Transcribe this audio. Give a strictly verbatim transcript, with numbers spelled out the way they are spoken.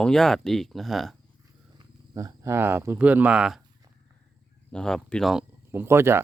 ของญาติอีกนะฮะ นะถ้าเพื่อนๆมานะครับ พี่น้องผมก็จะ